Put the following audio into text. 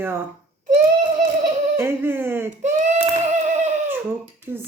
Evet. Çok güzel.